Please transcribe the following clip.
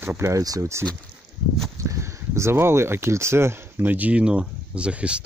Трапляються оці завали, а кільце надійно захистить.